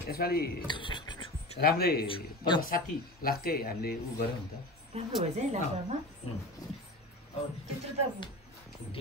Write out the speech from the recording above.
यसपालि राम्रै 50-60 लाखकै हामीले उ गऱ्यौँ नि त। राम्रो भएछ है लास्टमा। त्यत्रो त।